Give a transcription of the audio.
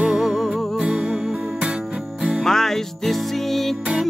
Mais de 5